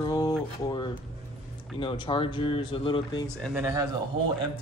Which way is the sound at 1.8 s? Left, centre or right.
Centre.